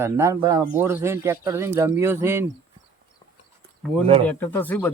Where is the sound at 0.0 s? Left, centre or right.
Centre.